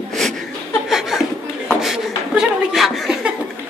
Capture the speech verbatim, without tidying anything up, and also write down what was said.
Poi c'erano le chiappe.